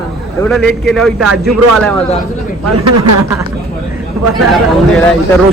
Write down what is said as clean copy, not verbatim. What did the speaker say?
एवढं लेट केल्यावर इथं आजू ब्रो आलाय माझा. गेला इथं.